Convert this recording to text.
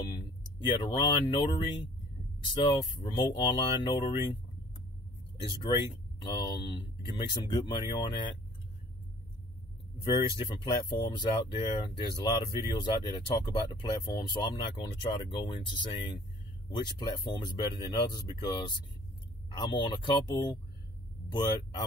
Yeah, the RONnotary stuff, remote online notary is great. You can make some good money on that. Various different platforms out there. There's a lot of videos out there that talk about the platform, so I'm not going to try to go into saying which platform is better than others because I'm on a couple, but